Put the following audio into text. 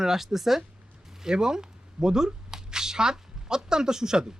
আসতেছে এবং মধুর স্বাদ অত্যন্ত সুস্বাদু।